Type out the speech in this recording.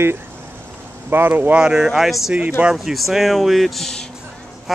Bottled water, iced tea, barbecue sandwich.